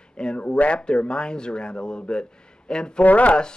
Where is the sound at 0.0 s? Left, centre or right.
Left.